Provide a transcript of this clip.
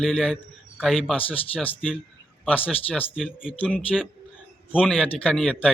आलेले आहेत. काही 62चे असतील, 65चे असतील, इथूनचे फोन या ठिकाणी येत आहेत.